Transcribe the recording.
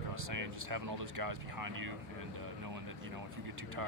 I was saying, just having all those guys behind you and knowing that, you know, if you get too tired.